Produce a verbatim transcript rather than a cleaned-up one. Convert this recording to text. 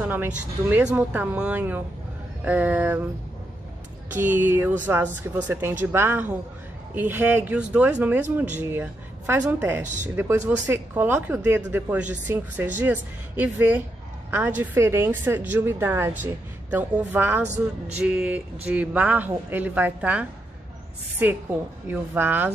Tradicionalmente do mesmo tamanho é, que os vasos que você tem de barro, e regue os dois no mesmo dia. Faz um teste, depois você coloque o dedo depois de cinco, seis dias e vê a diferença de umidade. Então, o vaso de, de barro, ele vai tá seco e o vaso